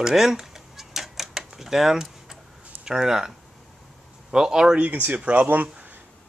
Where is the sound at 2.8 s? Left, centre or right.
Centre.